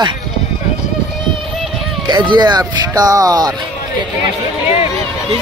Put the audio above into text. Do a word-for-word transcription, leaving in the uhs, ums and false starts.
K G F star.